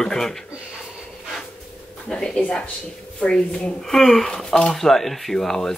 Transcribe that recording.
No, it is actually freezing. Our flight in a few hours.